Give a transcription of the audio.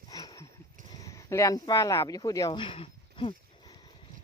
แล่นฟ้าหลาบอยู่ผู้เดียว